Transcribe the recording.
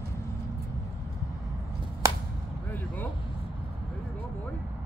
There you go. There you go, boy.